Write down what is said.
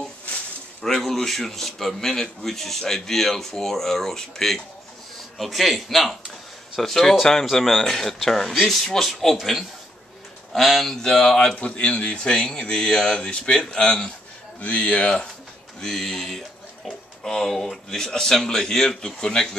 Revolutions per minute, which is ideal for a roast pig. Okay, now. So 2 times a minute it turns. This was open, and I put in the thing, the spit, and this assembly here to connect.